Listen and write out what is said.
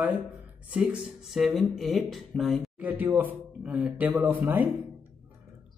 5, 6, 7, 8, 9. Negative of table of 9.